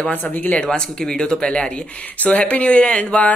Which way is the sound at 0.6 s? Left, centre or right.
Centre.